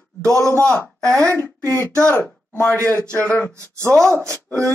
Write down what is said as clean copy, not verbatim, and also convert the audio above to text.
Dolma and Peter, my dear children. So